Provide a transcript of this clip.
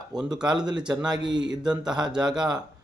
ಒಂದು ಕಾಲದಲ್ಲಿ ಚೆನ್ನಾಗಿ ಇದ್ದಂತಹ ಜಾಗ.